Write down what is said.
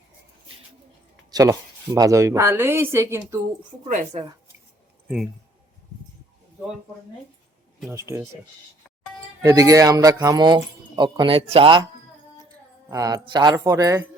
চলো, ভাজা হইব। ভালোই হইছে, কিন্তু ফুকরা হয়েছে। জল পড়ে নাই। নষ্ট হয়েছে। এদিকে আমরা খামো ওখানে চা, আর চার পরে।